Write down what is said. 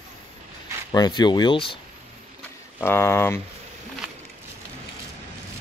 Running fuel wheels.